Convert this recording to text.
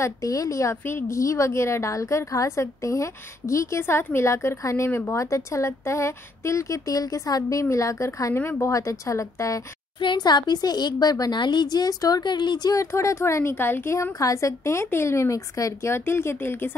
तेल या फिर घी वगैरह डालकर खा सकते हैं। घी के साथ मिलाकर खाने में बहुत अच्छा लगता है, तिल के तेल के साथ भी मिलाकर खाने में बहुत अच्छा लगता है। फ्रेंड्स, आप इसे एक बार बना लीजिए, स्टोर कर लीजिए और थोड़ा थोड़ा निकाल के हम खा सकते हैं तेल में मिक्स करके। और तिल के तेल के साथ।